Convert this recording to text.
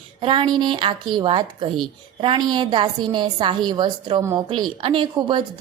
રાણીને આખી વાત કહી. રાણીએ દાસીને શાહી વસ્ત્રો મોકલી અને ખૂબ જ